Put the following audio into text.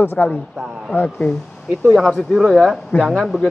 Sekali. Oke. Itu yang harus ditiru ya. Jangan begitu.